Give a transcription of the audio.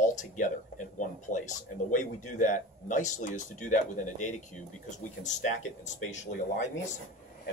All together in one place. And the way we do that nicely is to do that within a DataCube, because we can stack it and spatially align these.